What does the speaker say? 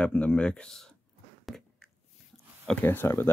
Happen to mix. Okay, sorry about that.